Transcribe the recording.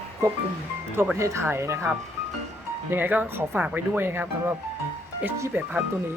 ควบคุมทั่วประเทศไทยนะครับ ยังไงก็ขอฝากไว้ด้วยนะครับสำหรับ S21 Plus ตัวนี้